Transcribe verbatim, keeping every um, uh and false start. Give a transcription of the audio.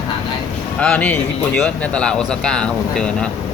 หาง่าย อ่านี่ญี่ปุ่นเยอะในตลาดโอซาก้าครับผมเจอนะ